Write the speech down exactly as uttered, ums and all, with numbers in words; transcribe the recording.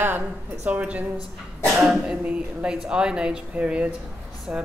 Its origins um, in the late Iron Age period, so.